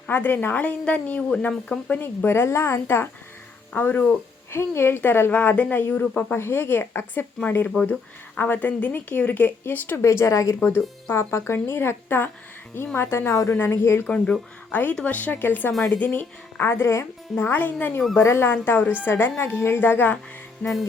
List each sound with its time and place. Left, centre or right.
0.1 s speech: left
1.9 s a woman's voice: left
4.5 s a woman's voice: left
8.4 s speech: left
10.0 s a woman's voice: left
10.6 s speech: left
11.1 s a woman's voice: left
14.7 s a woman's voice: left
17.3 s a woman's voice: left
18.5 s a woman's voice: left
20.6 s speech: centre